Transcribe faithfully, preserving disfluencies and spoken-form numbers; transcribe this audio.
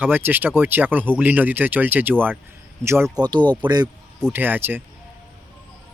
দেখাবার চেষ্টা করছি এখন হুগলি নদীতে চলছে জোয়ার, জল কত ওপরে উঠে আছে।